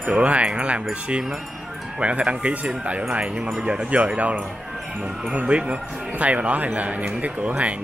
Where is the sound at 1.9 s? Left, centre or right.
Right.